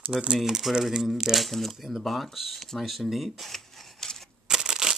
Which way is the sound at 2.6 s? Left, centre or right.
Centre.